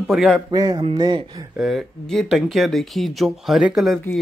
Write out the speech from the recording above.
पर यहाँ पे हमने ये टंकियाँ देखी जो हरे कलर की।